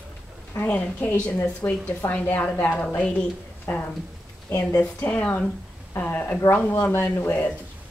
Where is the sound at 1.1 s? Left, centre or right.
Left.